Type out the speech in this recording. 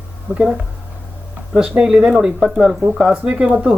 ಓಕೆನಾ? ಪ್ರಶ್ನೆ ಇಲ್ಲಿದೆ ನೋಡಿ, 24. ಕಾಸುವಿಕೆ ಮತ್ತು.